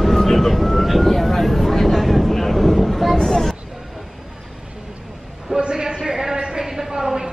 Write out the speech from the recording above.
Yeah, right. Once again, Spirit Airlines making the following.